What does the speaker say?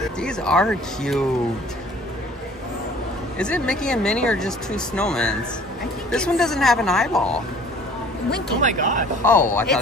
These are cute. Is it Mickey and Minnie or just two snowmen? I think this one doesn't have an eyeball. Winky. Oh my gosh. Oh, I thought.